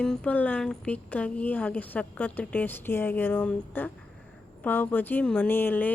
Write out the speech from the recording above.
Simple and ಕ್ವಿಕ್ಕಾಗಿ ಹಾಗೆ ಸಖತ್ ಟೇಸ್ಟಿಯಾಗಿರುವಂಥ ಪಾವ್ ಬಜ್ಜಿ ಮನೆಯಲ್ಲೇ.